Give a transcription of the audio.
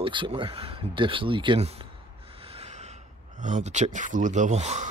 Looks like my diff's leaking. I'll have to check the fluid level.